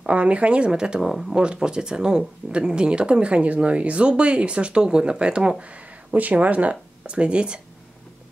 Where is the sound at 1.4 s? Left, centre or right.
Centre.